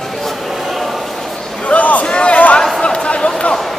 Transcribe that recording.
그렇지. 나이스. 자, 여기서.